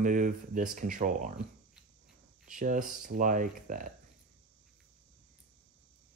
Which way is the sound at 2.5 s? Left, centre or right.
Right.